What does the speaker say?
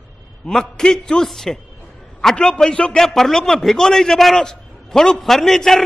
મક્ખી choose છે. આટલો પૈસો ક્યાં પરલોકમાં ભેગો લઈ જવાનો છે? થોડું ફર્નિચર.